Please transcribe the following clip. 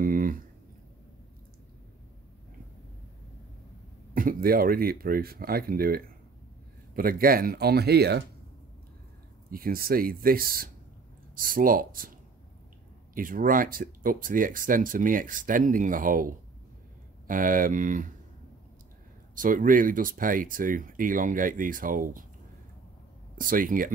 They are idiot proof. I can do it. But again, on here, you can see this slot is right up to the extent of me extending the hole. So it really does pay to elongate these holes so you can get